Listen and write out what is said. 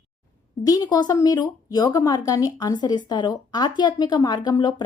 దీనికోసం మీరు యోగ మార్గాన్ని అనుసరిస్తారో, ఆధ్యాత్మిక మార్గంలో.